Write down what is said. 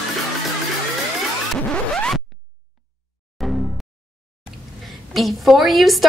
Before you start